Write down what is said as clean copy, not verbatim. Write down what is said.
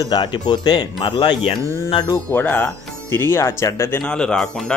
దాటిపోతే మరలా ఎన్నడూ కూడా తిరిగి ఆ చెడ్డ దినాలు రాకుండా.